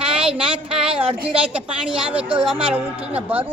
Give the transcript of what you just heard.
થાય ના થાય, અડધી રાતે પાણી આવે તો અમારે ઉઠીને ભરવું.